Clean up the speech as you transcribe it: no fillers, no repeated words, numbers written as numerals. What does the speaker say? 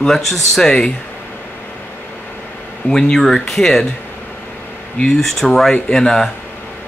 Let's just say when you were a kid, you used to write in a